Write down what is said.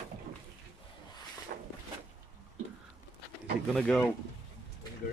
Is it going to go?